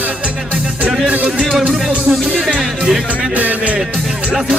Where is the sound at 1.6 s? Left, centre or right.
Right.